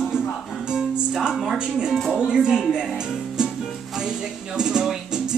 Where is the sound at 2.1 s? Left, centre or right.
Centre.